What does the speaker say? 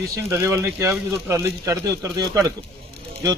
سنگھ ڈلے وال نے کہیا وی جدوں ٹرالی چ چڑھدے اتردے ہو دھڑک جو۔